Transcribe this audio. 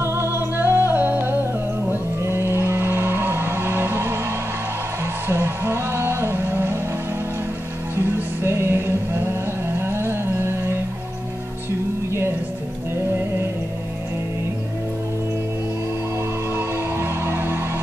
Away. It's so hard to say goodbye to yesterday.